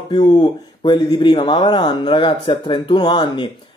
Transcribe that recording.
Più quelli di prima, ma Varane, ragazzi, ha 31 anni.